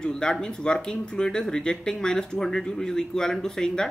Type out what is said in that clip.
Joule. That means working fluid is rejecting minus 200 joule, which is equivalent to saying that.